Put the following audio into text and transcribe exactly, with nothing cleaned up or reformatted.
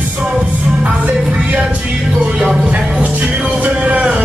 Sol, alegria de Goiás é curtir o verão.